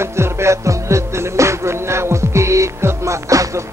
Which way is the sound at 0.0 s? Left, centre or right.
Right.